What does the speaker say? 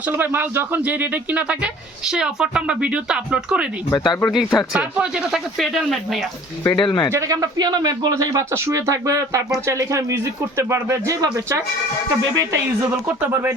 আসলে ভাই মাল যখন যে রেটে কিনা থাকে সেই অফারটা আমরা ভিডিওতে আপলোড করে দিই। ভাই তারপর কি থাকছে? তারপর যেটা থাকে পেডেল ম্যাট ভাইয়া, পেডেল ম্যাট, যেটাকে আমরা পিয়ানো ম্যাট বলে থাকি। বাচ্চা শুয়ে থাকবে, তারপর চাইলে এখানে মিউজিক করতে পারবে, যেভাবে চায় একটা বেবি এটা ইউজেবল করতে পারবে।